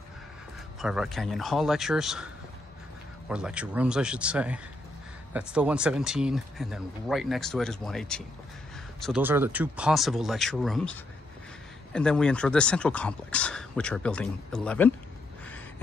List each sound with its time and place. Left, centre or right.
0.7 s speech: centre
3.3 s speech: centre
11.9 s speech: centre